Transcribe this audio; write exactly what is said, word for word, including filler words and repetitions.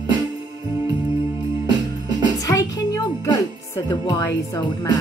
Take in your goat, said the wise old man.